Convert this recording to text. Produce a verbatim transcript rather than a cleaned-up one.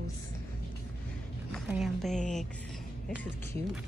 Clam bags. This is cute.